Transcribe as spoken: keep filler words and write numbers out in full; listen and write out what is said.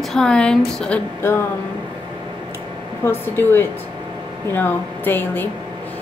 Times, uh, um, I'm supposed to do it, you know, daily.